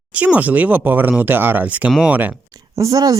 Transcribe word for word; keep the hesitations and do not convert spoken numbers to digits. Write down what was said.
Чи можливо повернути Аральське море? Зараз.